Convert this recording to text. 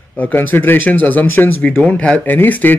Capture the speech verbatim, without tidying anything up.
uh, considerations, assumptions. We don't have any state.